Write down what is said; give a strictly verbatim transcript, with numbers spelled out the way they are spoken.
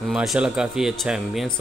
माशाल्लाह काफ़ी अच्छा एम्बियंस।